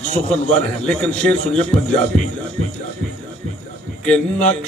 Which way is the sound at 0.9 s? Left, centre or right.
Centre.